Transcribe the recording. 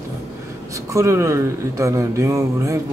스크류를 일단은 리무브를.